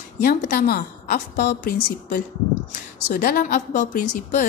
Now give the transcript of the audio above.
Yang pertama, Aufbau Principle. So, dalam Aufbau Principle,